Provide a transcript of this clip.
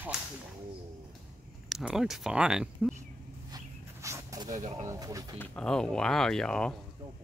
That looked fine. I think I got 140 feet. Oh wow, y'all.